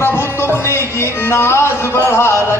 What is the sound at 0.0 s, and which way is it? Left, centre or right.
Music, left.